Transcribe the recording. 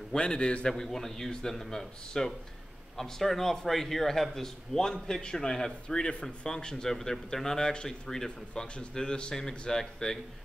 When it is that we want to use them the most. So I'm starting off right here. I have this one picture and I have three different functions over there, but they're not actually three different functions. They're the same exact thing.